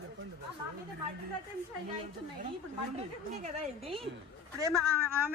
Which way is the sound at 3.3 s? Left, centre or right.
Right.